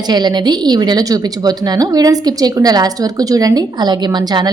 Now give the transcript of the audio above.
చేయాలనేది ఈ వీడియోలో చూపించబోతున్నాను. వీడియోని స్కిప్ చేయకుండా లాస్ట్ వరకు చూడండి. అలాగే మన ఛానల్